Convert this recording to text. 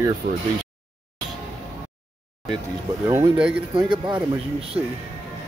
Here for a decent 50s, but the only negative thing about them, as you can see,